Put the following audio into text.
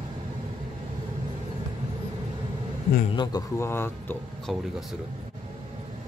うん、なんかふわーっと香りがする。